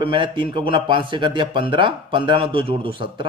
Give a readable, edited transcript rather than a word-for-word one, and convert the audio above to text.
मैंने 3 का गुना 5 से कर दिया 15, 15 में 2 जोड़ दो 17।